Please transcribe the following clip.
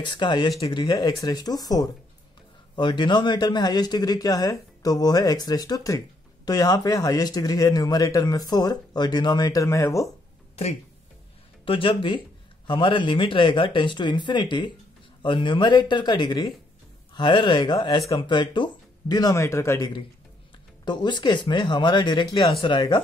X का highest degree है x raise to 4 और डिनोमिनेटर में हाईएस्ट डिग्री क्या है, तो वो है x raise to 3। तो यहाँ पे हाईएस्ट डिग्री है न्यूमरेटर में 4 और डिनोमिनेटर में है वो 3। तो जब भी हमारा लिमिट रहेगा tends to infinity और न्यूमरेटर का डिग्री हायर रहेगा as compare to denominator का डिग्री, तो उस केस में हमारा डायरेक्टली आंसर आएगा।